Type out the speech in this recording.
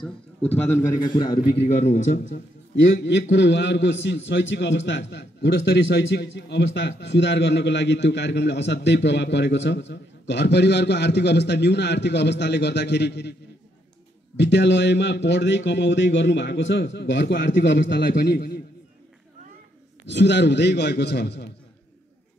उत्पादन गरेका कुराहरू बिक्री गर्नुहुन्छ। एक कुरो उहाँहरूको शैक्षिक अवस्था, गुणस्तरीय शैक्षिक अवस्था सुधार गर्नको लागि त्यो कार्यक्रमले असाध्यै प्रभाव परेको छ। घर परिवारको आर्थिक अवस्था, न्यून आर्थिक अवस्थाले गर्दाखेरि विद्यालयमा पढ्दै कमाउँदै गर्नु भएको छ, घरको आर्थिक अवस्थालाई पनि सुधार हुँदै गएको छ।